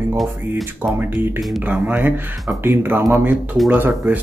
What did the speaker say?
Of age comedy teen drama है। अब tin drama में थोड़ा सा ट्विस्ट।